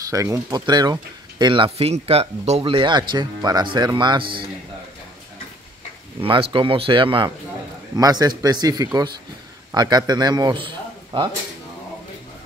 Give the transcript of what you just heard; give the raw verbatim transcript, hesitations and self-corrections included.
En un potrero en la finca doble H, para ser más, más, ¿cómo se llama? Más específicos. Acá tenemos, ¿ah?